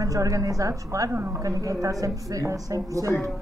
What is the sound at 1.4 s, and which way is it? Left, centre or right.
A woman's voice, right.